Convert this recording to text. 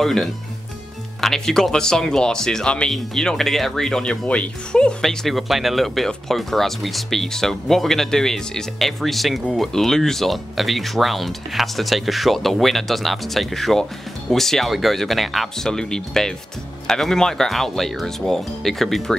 Opponent. And if you got the sunglasses, I mean, you're not going to get a read on your boy. Whew. Basically, we're playing a little bit of poker as we speak. So what we're going to do is every single loser of each round has to take a shot. The winner doesn't have to take a shot. We'll see how it goes. We're going to get absolutely bevved. And then we might go out later as well. It could be pretty